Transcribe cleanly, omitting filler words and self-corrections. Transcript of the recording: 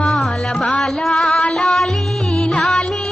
బాల బాల లాలి లాలి.